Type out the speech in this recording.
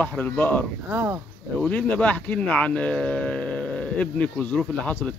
بحر البقر. آه. قولي لنا بقى، احكي لنا عن ابنك والظروف اللي حصلت.